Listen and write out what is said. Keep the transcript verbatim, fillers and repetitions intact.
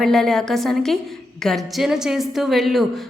వెళ్ళాలి ఆకాశానికి? గర్జన చేస్తూ వెళ్ళు.